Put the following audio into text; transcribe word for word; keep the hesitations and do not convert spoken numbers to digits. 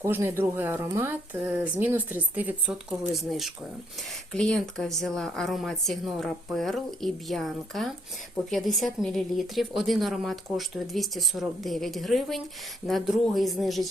Кожний другий аромат е, з мінус тридцятивідсотковою знижкою. Клієнтка взяла аромат Signora Pearl і Bianca по п'ятдесят мілілітрів. Один аромат коштує двісті сорок дев'ять гривень, на другий знижечка.